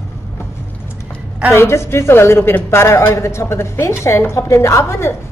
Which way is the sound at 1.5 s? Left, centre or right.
Left.